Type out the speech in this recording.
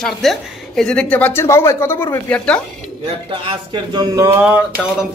স্বার্থে। এই যে দেখতে পাচ্ছেন বাবু ভাই, কত পড়বে পেয়ারটা? একটা আজকের জন্য চাওয়া দাম।